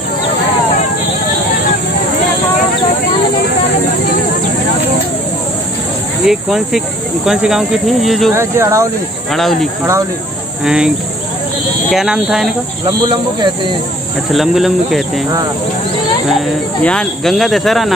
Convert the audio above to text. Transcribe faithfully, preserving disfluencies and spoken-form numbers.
ये कौन सी कौन सी गांव की थी ये जो? जी अड़ावली। अड़ावली की। अड़ावली। क्या नाम था इनका? लंबू लंबू कहते हैं। अच्छा, लंबू लंबू कहते हैं। हाँ। यहाँ गंगा दशहरा।